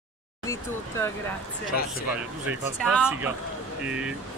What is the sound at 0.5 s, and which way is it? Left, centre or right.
Speech, centre.